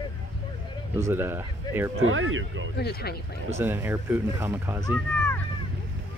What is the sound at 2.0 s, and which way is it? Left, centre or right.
Speech, right.